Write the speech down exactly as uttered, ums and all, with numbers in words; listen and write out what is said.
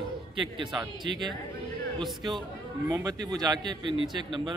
Cake के साथ, ठीक है। उसको मोमबत्ती बुझा के फिर नीचे एक नंबर।